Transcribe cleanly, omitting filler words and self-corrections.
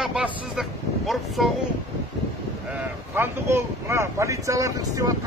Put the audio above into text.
Бассыздық, ұрып соғу, қанды қол, мына полициялардың істеп жатқан.